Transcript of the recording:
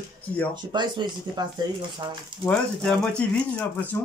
Qu'il y a. Je sais pas, ils s'étaient pas installés, j'en sais rien. Ouais, c'était à moitié vide, j'ai l'impression.